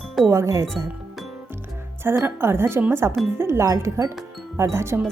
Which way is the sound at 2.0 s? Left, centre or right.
Right.